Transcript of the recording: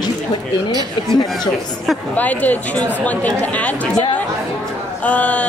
You put in it if you had the choice? If I had to choose one thing to add to the bucket,